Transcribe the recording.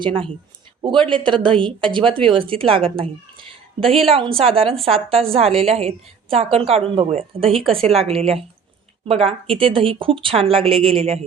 नाही. उघडले तर दही अजिबात व्यवस्थित लागत नाही. दही लावून साधारण 7 तास झालेले आहेत. झाकण काढून बघूयात दही कसे लागलेले आहे. बघा, इथे दही खूप छान लागले गेलेले आहे.